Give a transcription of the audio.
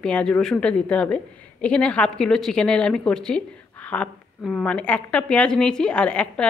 পেঁয়াজ রসুনটা দিতে হবে। এখানে হাফ কিলো চিকেনের আমি করছি, হাফ মানে একটা পেঁয়াজ নিয়েছি আর একটা।